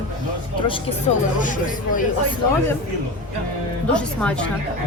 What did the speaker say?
Трошки солодші в своїй основі. Дуже смачно.